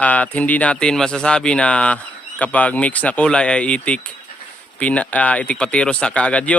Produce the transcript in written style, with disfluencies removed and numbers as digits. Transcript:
At hindi natin masasabi na kapag mix na kulay ay itik patiros na kaagad yun.